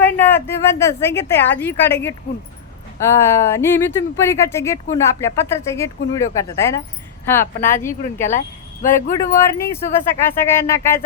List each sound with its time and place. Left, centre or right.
0.0 s speech: centre
8.3 s speech: left
9.1 s speech: centre